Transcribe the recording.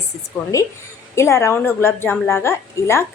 తీసుకోండి. ఇలా రౌండ్ గులాబ్ జామ్ లాగా ఇలా.